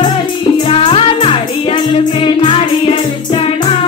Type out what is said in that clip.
नारियल पे नारियल चढ़ा।